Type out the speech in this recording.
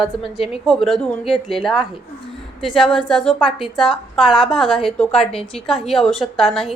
म्हणजे मी खोबरं धुवून घेतलेलं आहे. त्याच्यावरचा जो पाटीचा काळा भाग आहे तो काढण्याची काही आवश्यकता नाही.